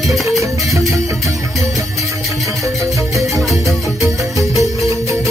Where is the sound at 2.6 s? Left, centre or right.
Right.